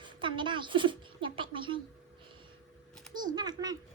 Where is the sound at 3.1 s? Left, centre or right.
Centre.